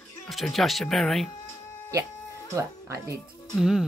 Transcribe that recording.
Have to adjust your beret. Yeah, well, I did.